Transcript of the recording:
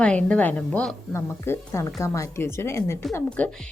വഴണ്ട് വരുമ്പോൾ നമുക്ക് തണുക്കാൻ മാറ്റി വെച്ചിട്ട് എന്നിട്ട് നമുക്ക്